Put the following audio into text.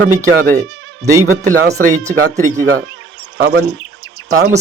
വിഷമിക്കാതെ ദൈവത്തിൽ ആശ്രയിച്ച് കാത്തിരിക്കുക. അവൻ.